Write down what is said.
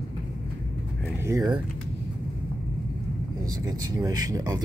And here is a continuation of